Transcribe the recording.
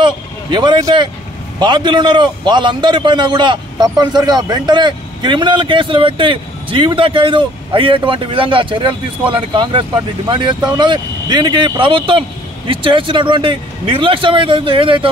ఎవరైతే బాధ్యులు ఉన్నారో వాళ్ళందరిపైన కూడా తప్పనిసరిగా వెంటనే క్రిమినల్ కేసులు పెట్టి జీవిత ఖైదు అయ్యేటువంటి విధంగా చర్యలు తీసుకోవాలని కాంగ్రెస్ పార్టీ డిమాండ్ చేస్తా ఉన్నది. దీనికి ప్రభుత్వం చేసినటువంటి నిర్లక్ష్యం ఏదైతే